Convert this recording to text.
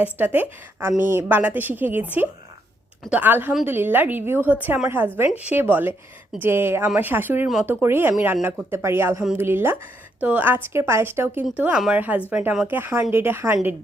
পায়েসটাতে আমি বানাতে শিখে গেছি। তো আলহামদুলিল্লাহ, রিভিউ হচ্ছে আমার হাজব্যান্ড, সে বলে যে আমার শাশুড়ির মতো করেই আমি রান্না করতে পারি আলহামদুলিল্লাহ। তো আজকের পায়েসটাও কিন্তু আমার হাজব্যান্ড আমাকে 100-এ 100।